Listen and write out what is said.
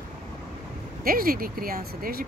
Desde de criança, desde